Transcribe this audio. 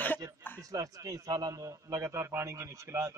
पिछला कई सालों तो लगातार पानी की मुश्किलात।